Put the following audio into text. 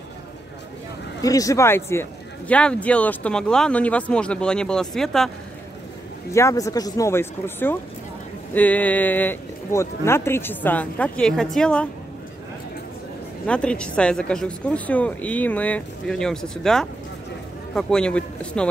Переживайте. Я делала, что могла, но невозможно было, не было света. Я бы закажу снова экскурсию. Вот, на 3 часа. Как я и хотела. На 3 часа я закажу экскурсию, и мы вернемся сюда. Какой-нибудь снова.